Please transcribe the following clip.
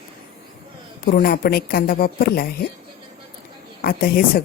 पूर्ण आपण एक कांदा वापरला आहे. आता हे सगळं.